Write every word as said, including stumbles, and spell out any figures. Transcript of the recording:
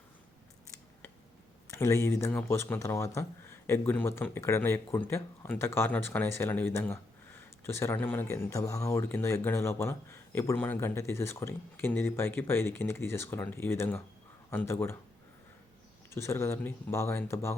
ఇలా ఈ విధంగా పోసుకున్న తర్వాత ఎగ్గుని మొత్తం ఎక్కడైనా ఎక్కువ ఉంటే అంత కార్నర్స్ కనేసేయాలండి ఈ విధంగా. చూసారండి మనకి ఎంత బాగా ఉడికిందో ఎగ్ అనేది లోపల. ఇప్పుడు మనం గంట తీసేసుకొని కిందిది పైకి, పైది కిందికి తీసేసుకోవాలండి ఈ విధంగా అంతా కూడా. చూసారు కదండి బాగా ఎంత బాగా.